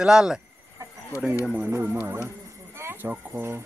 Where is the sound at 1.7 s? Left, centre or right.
Right.